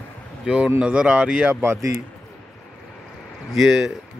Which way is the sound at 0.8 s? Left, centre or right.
Right.